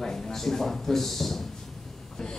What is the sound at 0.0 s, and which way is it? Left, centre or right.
A man's voice, centre.